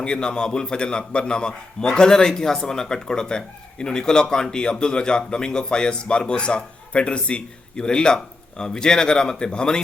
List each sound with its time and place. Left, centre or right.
0.0 s a man's voice: left